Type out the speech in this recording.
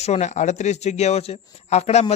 238 જગ્યાઓ છે. આંકડા.